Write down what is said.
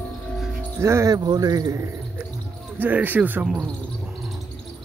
Jai Bhole, Jai Shiv Shambhu.